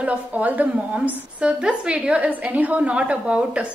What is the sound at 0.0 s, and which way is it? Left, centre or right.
A woman's voice, right.